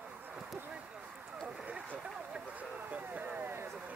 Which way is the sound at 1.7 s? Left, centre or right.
Right.